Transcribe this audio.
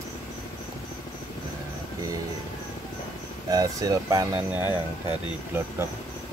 Nah, ini hasil panennya yang dari glodok.